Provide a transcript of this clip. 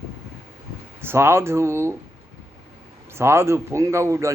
సాధు పుంగవుడు.